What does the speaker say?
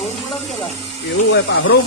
એવું હોય પાહરો.